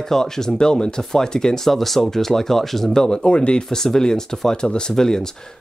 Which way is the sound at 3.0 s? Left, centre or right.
Left.